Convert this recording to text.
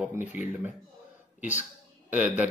अपनी फील्ड में इस।